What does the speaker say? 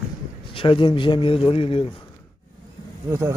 Çay demleyeceğim yere doğru yürüyorum. Evet.